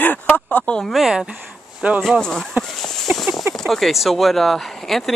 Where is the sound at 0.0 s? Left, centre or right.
Left.